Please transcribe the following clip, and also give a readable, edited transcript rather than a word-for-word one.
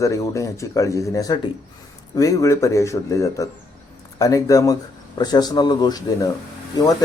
येऊ नये ह्याची काळजी घेण्यासाठी वेगवेगळे पर्याय शोधले जातात. अनेकदा मग प्रशासनाला दोष देणं किंवा.